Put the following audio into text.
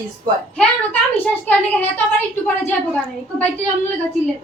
হ্যাঁ, না কাম শেষ করে নাকি? হ্যাঁ, তো আবার একটু পরে যাবো গানে, তো বাইতে জানো লাগা চিল্লে।